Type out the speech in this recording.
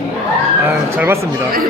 아, 잘 봤습니다.